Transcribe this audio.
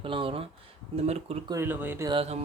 வரும். இந்த மாதிரி குறுக்கு வழியில் போயிட்டு ஏதாவது.